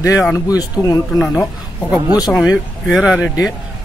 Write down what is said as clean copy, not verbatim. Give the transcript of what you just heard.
అదే అనుభవిస్తూ ఉంటున్నాను. ఒక భూస్వామి వీరారెడ్డి.